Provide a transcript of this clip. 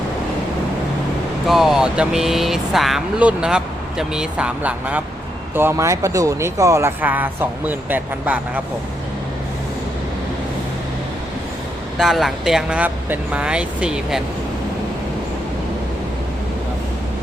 ก็จะมี 3 รุ่นนะครับ จะมี 3 หลังนะครับ ตัวไม้ประดู่นี้ก็ราคา 28,000 บาทนะครับผม ด้านหลังเตียงนะครับ เป็นไม้ 4 แผ่น ครับ